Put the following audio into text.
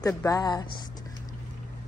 The best.